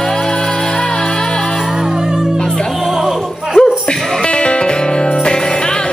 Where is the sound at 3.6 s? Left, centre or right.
Left.